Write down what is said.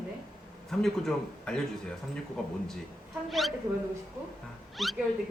네. 369 좀 알려주세요. 369가 뭔지. 3개월 때 그만두고 싶고 6개월 때.